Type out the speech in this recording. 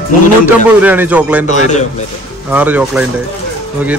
350 രൂപയാണ് ഈ ചോക്ലേറ്റിന്റെ റേറ്റ്. 6 ചോക്ലേറ്റിന്റെ. നോക്കി.